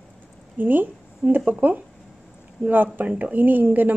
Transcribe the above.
இனி இந்த பக்கம் லாக் பண்ணிட்டோம். இனி இங்கே நம்ம.